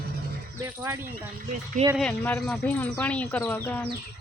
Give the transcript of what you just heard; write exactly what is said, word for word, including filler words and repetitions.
બે વાડી ગા, બે ઘેર હે ને મારે માં ભેહું પાણી કરવા ગા ને.